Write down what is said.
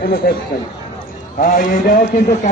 কোনো শেষ নেই। হ্যাঁ, এটাও কিন্তু।